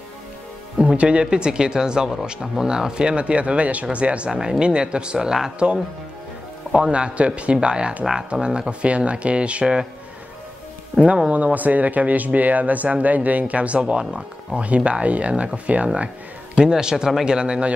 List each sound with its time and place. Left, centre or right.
0.9 s speech: right
4.3 s speech: centre
8.0 s speech: centre
8.3 s speech: right
11.2 s speech: right
16.5 s speech: centre